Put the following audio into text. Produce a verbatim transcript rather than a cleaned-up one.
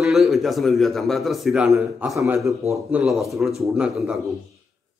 വ്യത്യാസം വരുന്നില്ല, ടെമ്പറേച്ചർ സ്ഥിരമാണ്. ആ സമയത്ത് പുറത്തുനിന്നുള്ള വസ്തുക്കൾ ചൂടിനൊക്കെ എന്താക്കും?